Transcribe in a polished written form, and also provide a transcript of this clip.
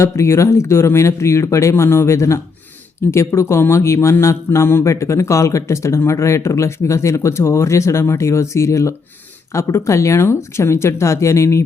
ప్రియురాలికి దూరమైన ప్రియుడు పడే మనోవేదన. ఇంకెప్పుడు కోమా గీమా అని నాకు నామం పెట్టుకొని కాల్ కట్టేస్తాడు అనమాట రైటర్ లక్ష్మీకాంత్. ఈయన కొంచెం ఓవర్ చేశాడు అనమాట ఈరోజు సీరియల్లో. అప్పుడు కళ్యాణం క్షమించండి తాతయ్య, నేను ఈ